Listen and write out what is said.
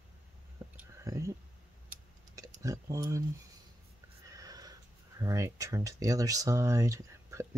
Alright, get that one. Alright, turn to the other side and put